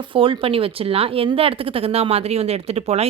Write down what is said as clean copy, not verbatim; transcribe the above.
Fold பண்ணி வச்சிடலாம். எந்த இடத்துக்கு தகுந்த மாதிரி வந்து எடுத்துகிட்டு போகலாம்.